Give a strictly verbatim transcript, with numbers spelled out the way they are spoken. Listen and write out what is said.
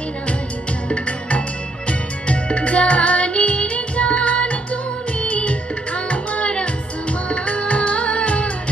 জানের জান তুমি আমার আসমান।